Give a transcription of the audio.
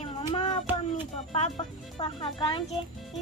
Mi mamá, pa mi papá, pa Jacanche.